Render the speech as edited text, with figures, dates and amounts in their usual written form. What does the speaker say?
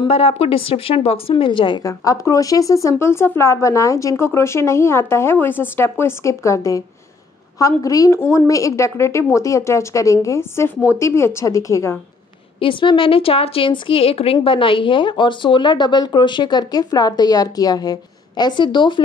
Number आपको description box में मिल जाएगा। अब क्रोशे से सिंपल सा फ्लावर बनाएं। जिनको क्रोशे नहीं आता है वो इस स्टेप को स्किप कर दें। हम ग्रीन ऊन में एक डेकोरेटिव मोती अटैच करेंगे, सिर्फ मोती भी अच्छा दिखेगा। इसमें मैंने 4 चेन्स की एक रिंग बनाई है और 16 डबल क्रोशे करके फ्लावर तैयार किया है। ऐसे 2।